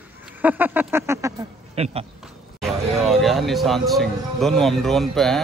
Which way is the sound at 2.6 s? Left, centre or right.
Centre.